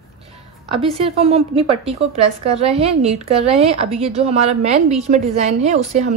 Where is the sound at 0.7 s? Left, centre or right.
Centre.